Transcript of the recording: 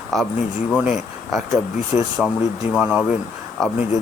আপনি জীবনে একটা বিশেষ সমৃদ্ধিমান হবেন। আপনি যদি।